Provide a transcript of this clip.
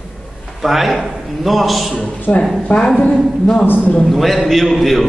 Pai Nosso. Cioè Padre nostro. Não é meu Deus.